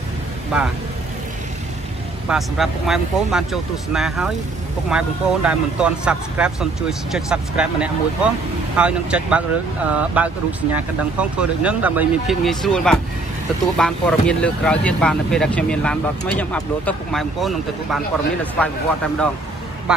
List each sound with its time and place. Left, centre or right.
0.5 s speech: centre
2.2 s speech: centre